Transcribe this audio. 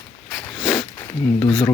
Йду.